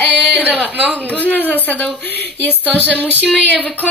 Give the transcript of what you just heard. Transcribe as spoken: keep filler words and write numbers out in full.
E, dobra. No. Główną zasadą jest to, że musimy je wykonać.